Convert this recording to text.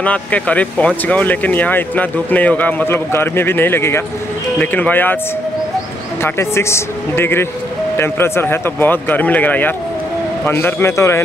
विश्वनाथ के करीब पहुंच गया हूँ, लेकिन यहाँ इतना धूप नहीं होगा, मतलब गर्मी भी नहीं लगेगा। लेकिन भाई आज 36 डिग्री टेम्परेचर है तो बहुत गर्मी लग रहा है यार। अंदर में तो।